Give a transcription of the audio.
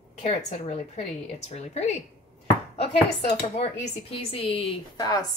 Carrots that are really pretty, it's really pretty. Okay, so for more easy peasy, fast